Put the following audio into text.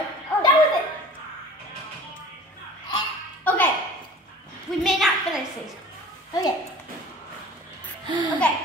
Oh. That was it. Okay. We may not finish these. Okay. Okay.